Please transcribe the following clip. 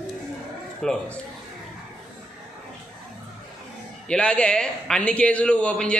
Close. ఇలాగే అన్ని కేజీలు ఓపెన్.